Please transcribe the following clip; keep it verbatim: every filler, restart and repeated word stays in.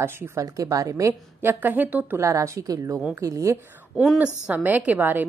राशि फल के बारे में, या कहें तो तुला राशि के लोगों के लिए उन समय के बारे।